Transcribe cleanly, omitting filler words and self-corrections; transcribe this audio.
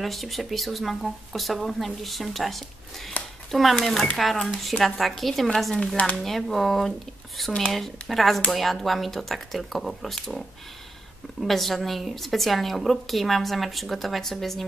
Ilości przepisów z mąką kokosową w najbliższym czasie. Tu mamy makaron shirataki, tym razem dla mnie, bo w sumie raz go jadłam i to tak tylko po prostu bez żadnej specjalnej obróbki i mam zamiar przygotować sobie z nim